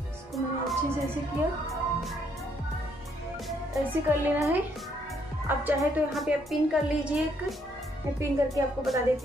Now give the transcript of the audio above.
इसको मैंने अच्छे से ऐसे किया, ऐसे कर लेना है। आप चाहे तो यहाँ पे आप पिन कर लीजिए एक, मैं पिन करके आपको बता देती।